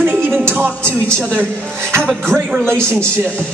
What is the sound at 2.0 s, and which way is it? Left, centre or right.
Speech, centre.